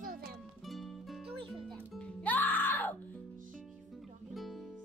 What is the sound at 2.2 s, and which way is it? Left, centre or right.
Music, left.